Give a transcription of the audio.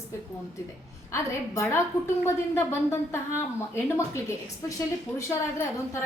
ಅಂತಿದೆ. ಆದರೆ ಬಡ ಕುಟುಂಬದಿಂದ ಬಂದಂತಹ ಹೆಣ್ಣುಮಕ್ಕಳಿಗೆ, ಎಸ್ಪೆಷಲಿ ಪುರುಷರಾದರೆ ಅದೊಂಥರ.